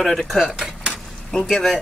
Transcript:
To cook and give it